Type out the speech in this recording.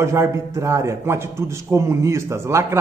Arbitrária, com atitudes comunistas, lacradoras.